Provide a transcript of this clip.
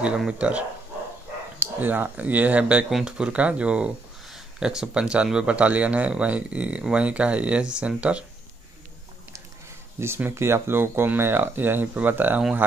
Kilometre. यहाँ ये है बैकुंठपुर का जो 195 बटालियन है, वहीं का है ये सेंटर, जिसमें कि आप लोगों को मैं यहीं पे बताया हूँ।